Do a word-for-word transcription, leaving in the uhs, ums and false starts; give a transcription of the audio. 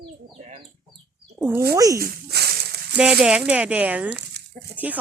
โอ้ย แหน่แดงแหน่แดง ที่เขา